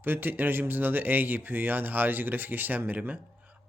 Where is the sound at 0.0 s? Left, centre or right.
Right.